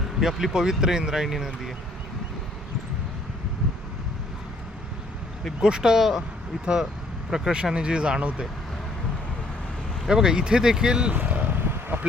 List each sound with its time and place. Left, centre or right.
0.2 s speech: centre
5.5 s speech: centre
7.3 s speech: centre
10.1 s speech: centre
11.1 s vehicle: right